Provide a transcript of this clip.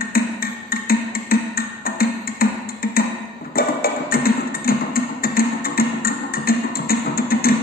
(no speech)